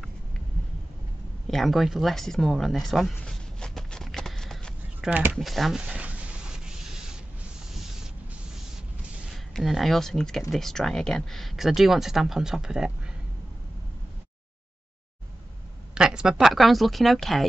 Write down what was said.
Yeah, I'm going for less is more on this one. Dry off my stamp. And then I also need to get this dry again because I do want to stamp on top of it. Right, so my background's looking okay.